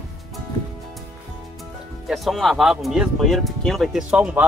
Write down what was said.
É só um lavabo mesmo, banheiro pequeno, vai ter só um vaso.